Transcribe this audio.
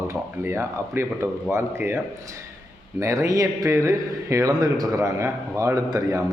வாழ்கிறோம் இல்லையா? அப்படியேப்பட்ட ஒரு வாழ்க்கையை நிறைய பேர் இழந்துக்கிட்டு இருக்கிறாங்க, வாழ தெரியாமல்.